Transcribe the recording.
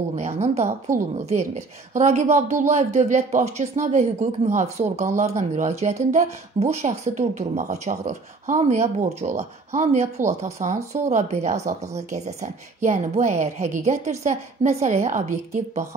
Olmayanın da pulunu vermir. Raqib Abdullayev dövlət başçısına və hüquq mühafizə orqanlarına müraciətində bu şəxsi durdurmağa çağırır. Hamıya borc ola, hamıya pul atasan, sonra belə azadlıqda gəzəsən. Yəni bu əgər həqiqətdirsə, məsələyə obyektiv baxaq.